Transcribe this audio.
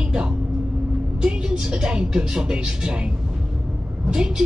Veendam. Tevens het eindpunt van deze trein. Denkt u